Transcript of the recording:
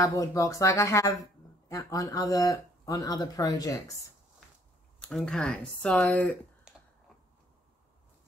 Cardboard box like I have on other projects. Okay, so.